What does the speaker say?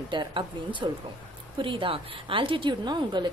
அப்படின்னு சொல்கிறோம். புரியுதா? ஆல்டிடியூட்னா உங்களுக்கு.